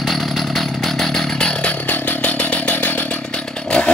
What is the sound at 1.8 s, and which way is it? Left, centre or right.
Chainsaw, left.